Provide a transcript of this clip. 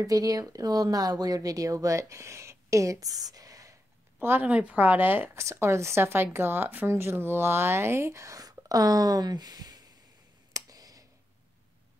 Video, well, not a weird video, but it's a lot of my products are the stuff I got from July.